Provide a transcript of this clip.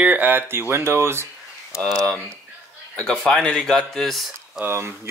Here at the windows, I finally got this.